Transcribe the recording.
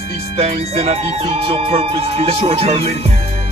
These things and I defeat your purpose. That's your adrenaline.